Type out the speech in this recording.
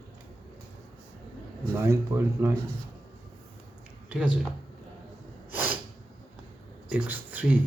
9.9, ঠিক আছে? X3।